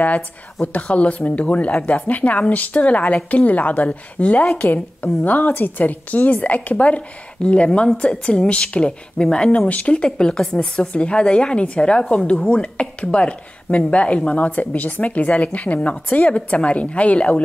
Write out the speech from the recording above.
والتخلص من دهون الأرداف. نحن عم نشتغل على كل العضل، لكن بنعطي تركيز أكبر لمنطقة المشكلة. بما أنه مشكلتك بالقسم السفلي، هذا يعني تراكم دهون أكبر من باقي المناطق بجسمك، لذلك نحن بنعطيها بالتمارين هاي الأولوية.